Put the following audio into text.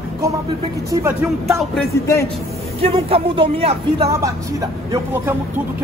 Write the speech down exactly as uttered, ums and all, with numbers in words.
Com uma perspectiva de um tal presidente que nunca mudou minha vida na batida. Eu proclamo tudo que